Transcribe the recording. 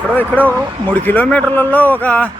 ఇక్కడ 3 కిలోమీటర్లలో ఒక